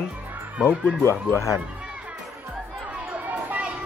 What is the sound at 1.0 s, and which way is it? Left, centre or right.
Speech, left.